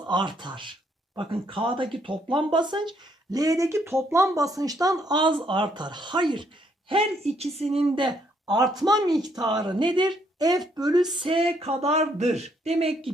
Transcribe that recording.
Artar. Bakın K'daki toplam basınç L'deki toplam basınçtan az artar. Hayır. Her ikisinin de artma miktarı nedir? F bölü S kadardır. Demek ki